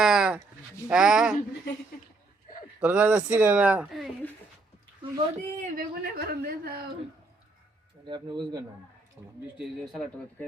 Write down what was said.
হ্যাঁ, তোর না চিনে না। বৌদি, বেগুনের গরম দিয়ে যাও। এটা আপনি বুঝবেন না, বৃষ্টি যে সালাড টালাড।